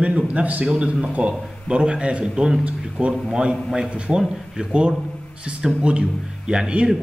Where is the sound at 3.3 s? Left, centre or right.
Centre.